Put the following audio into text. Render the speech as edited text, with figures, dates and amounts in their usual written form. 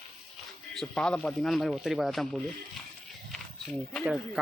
So பாதை பார்த்தீங்கன்னா இந்த மாதிரி ஒத்தடி பாதை தான் போகுது. ஸோ.